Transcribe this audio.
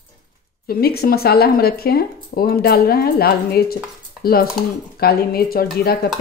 जो मिक्स मसाला हम रखे हैं वो हम डाल रहे हैं, लाल मिर्च, लहसुन, काली मिर्च और जीरा का।